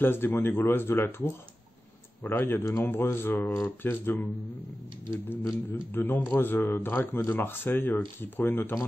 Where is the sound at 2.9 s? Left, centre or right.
Left.